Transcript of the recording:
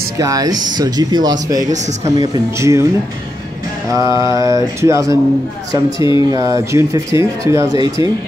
Guys, so GP Las Vegas is coming up in June 2017, June 15th, 2018.